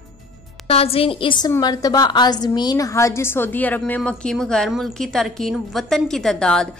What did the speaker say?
नाज़रीन, इस मरतबा आज़मीन हज सऊदी अरब में मुकीम गैर मुल्की तारकीन वतन की तादाद।